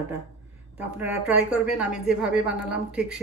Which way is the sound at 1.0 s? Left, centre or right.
Centre.